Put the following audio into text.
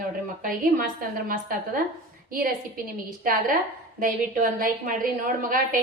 ನೋಡ್ರಿ ಮಕ್ಕಳಿಗೆ. ಮಸ್ತ್ ಅಂದ್ರೆ ಮಸ್ತ್ ಆಗ್ತದ. ಈ ರೆಸಿಪಿ ನಿಮಗೆ ಇಷ್ಟ ಆದ್ರೆ ದಯವಿಟ್ಟು ಒಂದು ಲೈಕ್ ಮಾಡ್ರಿ. ನೋಡ್ ಮಗ.